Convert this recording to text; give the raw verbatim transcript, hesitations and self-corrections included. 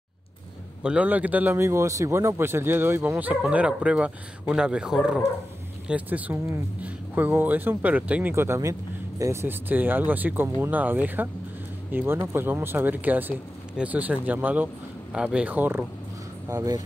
Hola, hola, ¿qué tal amigos? Y bueno, pues el día de hoy vamos a poner a prueba un abejorro. Este es un juego, es un pirotécnico también. Es este algo así como una abeja. Y bueno, pues vamos a ver qué hace. Esto es el llamado abejorro. A ver.